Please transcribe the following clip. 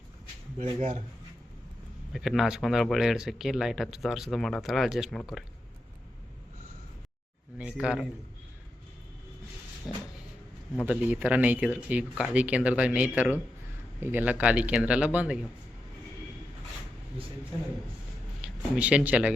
ಬೆಳೆಗಾರ. ಯಾಕಡೆ ನಾಚ್ಕೊಂಡಾಳ ಬಳೆ ಹಿಡ್ಸಕ್ಕೆ, ಲೈಟ್ ಹಚ್ಚೋದು ಆರ್ಸೋದು ಮಾಡತ್ತಾಳ, ಅಡ್ಜಸ್ಟ್ ಮಾಡ್ಕೊರಿ. ನೇಕಾರ ಮೊದಲು ಈ ಥರ ನೇಯ್ತಿದ್ರು. ಈಗ ಖಾದಿ ಕೇಂದ್ರದಾಗ ನೇಯ್ತಾರು. ಈಗೆಲ್ಲ ಖಾದಿ ಕೇಂದ್ರ ಎಲ್ಲ ಬಂದಾಗ್ಯಾವ. ಮಿಷನ್ ಚಾಲಾಗ್ಯಾವ.